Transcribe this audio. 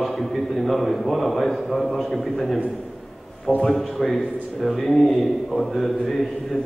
Vlaškim pitanjem Narodnih dvora, vlaškim pitanjem po političkoj liniji od 2000.